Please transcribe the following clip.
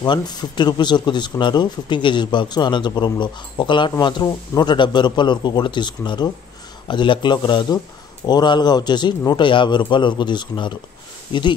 150 rupees వరకు తీసుకున్నారు 15 kgs box అనంతపురంలో. ఒక లాట్ మాత్రం 170 రూపాయల వరకు కూడా తీసుకున్నారు, అది లెక్కలోకి రాదు. ఓవరాల్గా వచ్చేసి 150 రూపాయల వరకు తీసుకున్నారు. ఇది.